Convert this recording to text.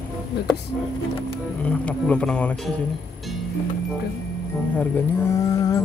Bagus. Aku belum pernah ngoleksi sini. Berapa? Ini harganya.